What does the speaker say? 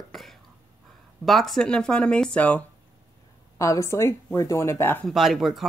Box sitting in front of me, so obviously we're doing a Bath and Body Works.